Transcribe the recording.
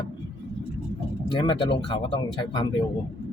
เนี่ยมันจะลงเขาก็ต้องใช้ความเร็ว